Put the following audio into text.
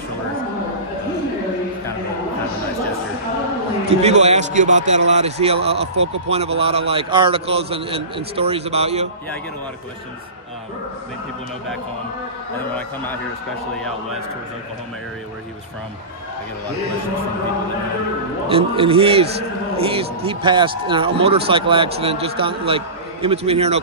Shoulder. Kind of a nice gesture. Do people ask you about that a lot? Is he a focal point of a lot of like articles and stories about you? Yeah, I get a lot of questions. Many people know back home, and then when I come out here, especially out west towards Oklahoma area where he was from, I get a lot of questions from people that know him. And he passed in a motorcycle accident just down like in between here and